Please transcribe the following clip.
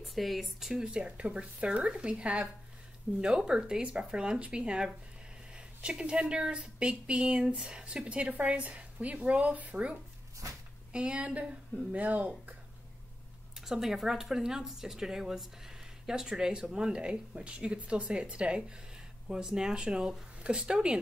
Today is Tuesday, October 3rd. We have no birthdays, but for lunch we have chicken tenders, baked beans, sweet potato fries, wheat roll, fruit, and milk. Something I forgot to put in the announcements yesterday was yesterday, so Monday, which you could still say it today, was National Custodian.